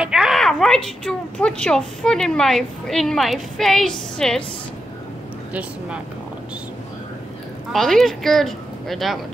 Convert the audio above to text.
Ah! Why did you put your foot in my face, sis? This is my cards. Are these good? Or that one?